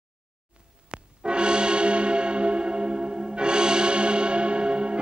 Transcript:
(no speech)